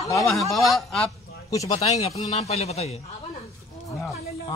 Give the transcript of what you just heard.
बाबा हैं, बाबा आप कुछ बताएंगे? अपना नाम पहले बताइए।